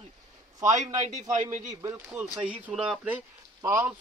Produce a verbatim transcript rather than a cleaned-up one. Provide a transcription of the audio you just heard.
Five ninety five में जी, बिल्कुल सही सुना आपने, पांच।